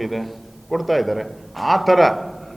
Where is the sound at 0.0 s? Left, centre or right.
Centre.